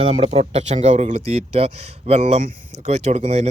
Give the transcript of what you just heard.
നമ്മുടെ പ്രൊട്ടക്ഷൻ കവറുകൾ, തീറ്റ, വെള്ളം ഒക്കെ വെച്ച് കൊടുക്കുന്നതിന്.